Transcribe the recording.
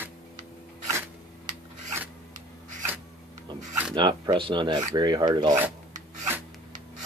I'm not pressing on that very hard at all.